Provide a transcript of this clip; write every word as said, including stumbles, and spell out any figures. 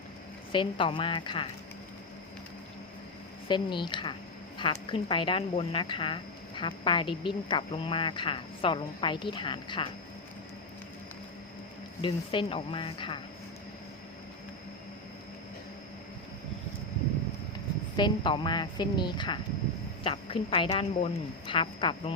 เส้นต่อมาค่ะ เส้นนี้ค่ะ พับขึ้นไปด้านบนนะคะ พับปลายริบบิ้นกลับลงมาค่ะ สอดลงไปที่ฐานค่ะ ดึงเส้นออกมาค่ะ เส้นต่อมาเส้นนี้ค่ะ จับขึ้นไปด้านบน พับกลับลง